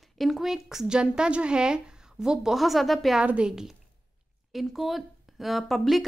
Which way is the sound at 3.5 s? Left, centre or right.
Centre.